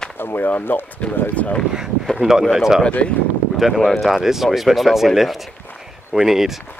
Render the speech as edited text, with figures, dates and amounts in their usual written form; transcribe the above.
And we are not in the hotel. We're not in the hotel. Not ready. We don't know where Dad is. We're expecting lift. We need.